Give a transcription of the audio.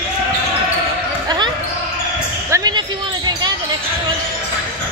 Uh-huh. Let me know if you want a drink. I have an extra one.